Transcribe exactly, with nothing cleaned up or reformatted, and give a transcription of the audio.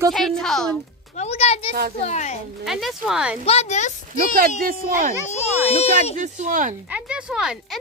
Potato. Well, we got this one. And this one. What this? Look at this one. And this one. Look at this one. And this one. And